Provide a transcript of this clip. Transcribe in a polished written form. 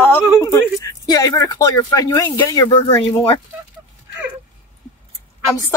Yeah, you better call your friend. You ain't getting your burger anymore. I'm